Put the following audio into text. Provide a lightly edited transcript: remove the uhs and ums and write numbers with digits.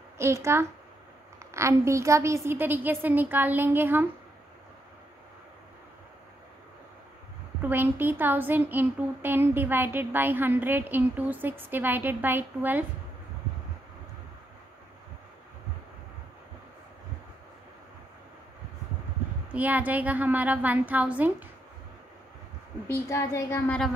ए का and B का भी इसी तरीके से निकाल लेंगे हम। 20,000 into 10 divided by 100 into 6 divided by 12, तो ये आ जाएगा हमारा 1000। बी का आ जाएगा हमारा।